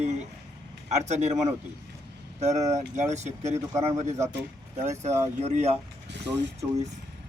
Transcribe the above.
अडचण निर्माण होते. तर ज्यावेळेस शेतकरी दुकानांमध्ये जातो, त्यावेळेस युरिया 24-24.